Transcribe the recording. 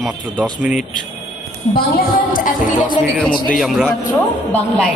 মাত্র 10 minute. Bangla hunt সেই 10 মিনিটের মধ্যেই আমরা বাংলায়।